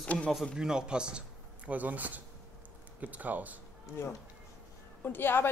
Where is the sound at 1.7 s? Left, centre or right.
Right.